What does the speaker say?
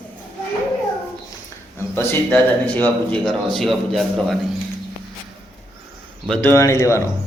અને પછી જ દાદાની સેવા પૂજા કરવાની. બધું વેણી લેવાનું.